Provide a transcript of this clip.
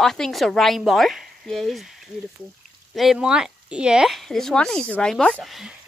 I think it's a rainbow. Yeah, he's beautiful. It might, yeah, this one, he's a rainbow.